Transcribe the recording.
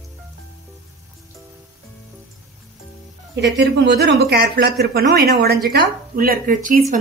இதை திருப்பும் போது ரொம்ப கேர்ஃபுல்லாக திருப்பணும், ஏன்னா உடஞ்சிட்டா உள்ள இருக்கிற சீஸ்.